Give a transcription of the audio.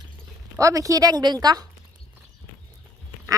โอ้ยไปขี้แดงดึงก็